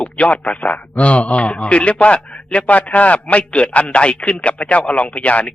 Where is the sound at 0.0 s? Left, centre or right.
Left.